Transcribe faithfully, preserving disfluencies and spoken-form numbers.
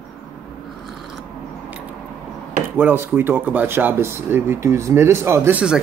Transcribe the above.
What else can we talk about Shabbos? We do Zmiris. Oh, this is a